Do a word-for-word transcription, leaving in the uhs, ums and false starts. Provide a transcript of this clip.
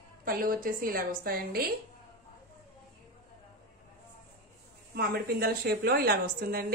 పళ్ళు వచ్చేసి ఇలాగ వస్తాయండి. మామిడి పిందెల షేప్ లో ఇలాగ వస్తుందండి.